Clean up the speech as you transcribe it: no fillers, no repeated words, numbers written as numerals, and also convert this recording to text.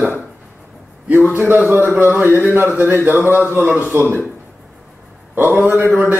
ఈ వృశ్చిక రాశి వారికి కూడాను ఏలినాడు శని జన్మరాశిలో నడుస్తుంది. ప్రబలమైనటువంటి